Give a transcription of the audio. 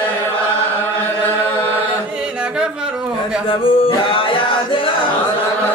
الذين كفروا بآياتنا.